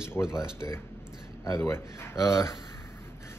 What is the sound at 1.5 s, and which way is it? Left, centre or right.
Speech, left.